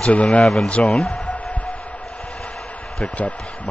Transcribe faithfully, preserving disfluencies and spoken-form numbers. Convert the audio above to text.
To the Navan zone. Picked up.